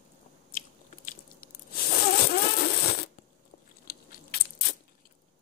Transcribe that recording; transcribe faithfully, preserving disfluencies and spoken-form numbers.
(no speech)